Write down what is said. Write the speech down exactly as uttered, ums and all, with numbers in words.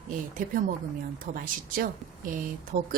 예, 데펴 먹으면 더 맛있죠? 예, 더.